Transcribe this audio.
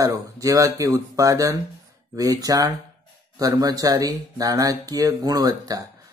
જેવા કે ઉત્પાદન, વેચાણ, કર્મચારી, નાણાકીય, ગુણવત્તા.